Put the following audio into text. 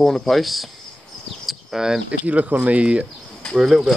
Corner posts, and if you look on the, we're a little bit